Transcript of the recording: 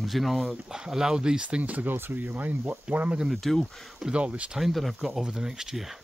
You know, allow these things to go through your mind. What am I going to do with all this time that I've got over the next year?